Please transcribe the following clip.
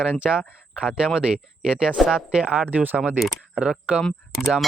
खात्यामध्ये येत्या 7 ते 8 दिवसामध्ये रक्कम जमा.